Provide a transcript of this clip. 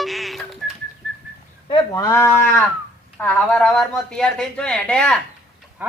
એ ભણા, આ હવાર હવારમાં તૈયાર થઈને ચો હેડ્યા?